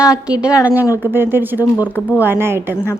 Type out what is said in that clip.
ആക്കിയിട്ട് വേണം ഞങ്ങൾക്ക് പിന്നെ തിരിച്ച് തുമ്പൂർക്ക് പോകാനായിട്ട്.